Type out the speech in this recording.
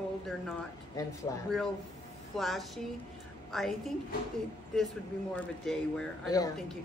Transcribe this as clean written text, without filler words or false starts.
They're not and flat. Real flashy. I think this would be more of a day wear. I don't think you'd